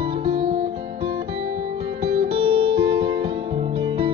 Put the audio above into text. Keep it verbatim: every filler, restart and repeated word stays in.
(no speech)